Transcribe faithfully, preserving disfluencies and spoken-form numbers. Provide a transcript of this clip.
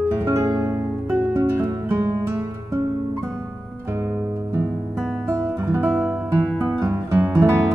(no speech)